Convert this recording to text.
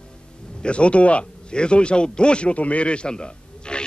で、総統は生存者をどうしろと命令したんだ。